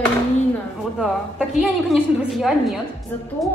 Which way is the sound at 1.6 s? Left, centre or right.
Centre.